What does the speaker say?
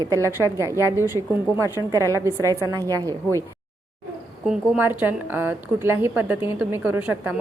तर लक्षात घ्या, या दिवशी कुंकुमार्चन करायला विसरायचं नाही आहे. होय, कुंकुमार्चन कुठल्याही पद्धतीने तुम्ही करू शकता.